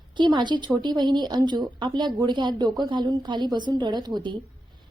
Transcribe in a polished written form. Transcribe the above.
की माझी छोटी वहिनी अंजू आपल्या गुडघ्यात डोकं घालून खाली बसून रडत होती.